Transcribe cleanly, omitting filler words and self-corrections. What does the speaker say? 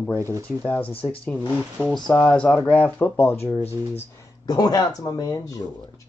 Break of the 2016 Leaf full-size autographed football jerseys going out to my man George.